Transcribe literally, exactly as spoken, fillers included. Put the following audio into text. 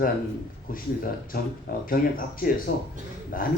곳입니다. 전, 어, 경향 각지에서 많은.